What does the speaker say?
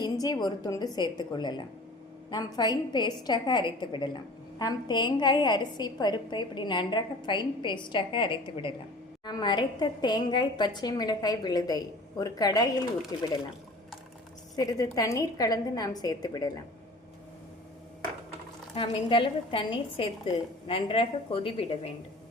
இஞ்சி ஒரு துண்டு சேர்த்து கொள்ளலாம். நாம் ஃபைன் பேஸ்டாக அரைத்து விடலாம். நாம் தேங்காய், அரிசி, பருப்பை இப்படி நன்றாக ஃபைன் பேஸ்டாக அரைத்து விடலாம். நாம் அரைத்த தேங்காய், பச்சை மிளகாய் விழுதை ஒரு கடாயில் ஊற்றி விடலாம். சிறிது தண்ணீர் கலந்து நாம் சேர்த்து விடலாம். நாம் இந்த அளவு தண்ணீர் சேர்த்து நன்றாக கொதிவிட வேண்டும்.